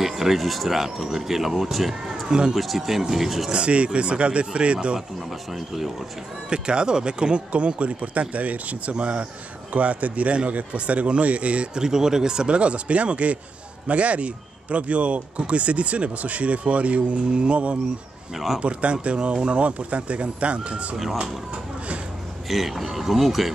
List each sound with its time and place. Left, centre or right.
0.0 s speech: centre
2.2 s speech: right
2.5 s speech: centre
3.5 s speech: right
6.5 s speech: right
11.8 s speech: centre; by 20.9 s right
22.5 s speech: centre